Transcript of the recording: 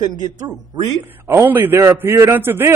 Couldn't get through. Read. Only there appeared unto them.